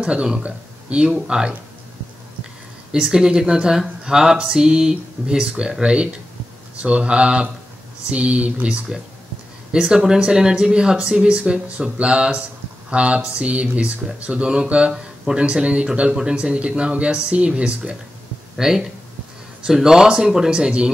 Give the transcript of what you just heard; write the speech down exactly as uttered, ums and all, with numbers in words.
था दोनों का? यू आई। इसके लिए कितना था? Half C V square, right? So half C V square. इसका पोटेंशियल एनर्जी भी half C V square, so plus half C V square. So दोनों का potential energy, total potential energy कितना हो गया? C V square, right? So loss in potential energy.